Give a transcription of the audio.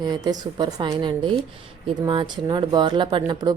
మేమైతే super fine అండి. ఇది మా చిన్నోడు బోర్లా పడినప్పుడు.